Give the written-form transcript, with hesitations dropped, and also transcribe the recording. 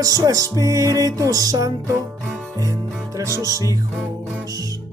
Su Espíritu Santo entre sus hijos.